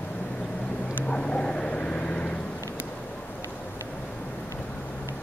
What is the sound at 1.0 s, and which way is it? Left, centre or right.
Vehicle, centre.